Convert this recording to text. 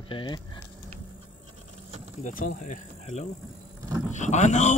Okay. That's all. Hello? Ah, no!